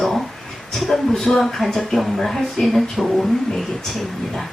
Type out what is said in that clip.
책은 무수한 간접 경험을 할 수 있는 좋은 매개체입니다.